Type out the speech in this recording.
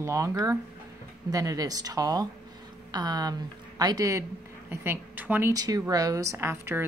Longer than it is tall. I did, I think, 22 rows after